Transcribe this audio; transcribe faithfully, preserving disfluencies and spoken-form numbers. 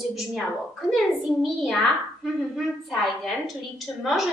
Brzmiało: Können Sie mir zeigen, czyli czy może